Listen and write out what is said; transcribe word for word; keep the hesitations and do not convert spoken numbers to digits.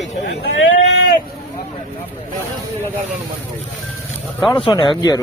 ત્રણસો ને અગિયાર.